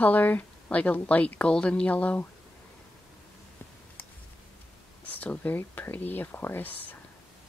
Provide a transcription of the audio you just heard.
Color, like a light golden yellow. Still very pretty, of course.